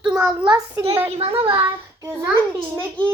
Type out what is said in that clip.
Allah seni ben Gel bana bak. Gözümün içine gir.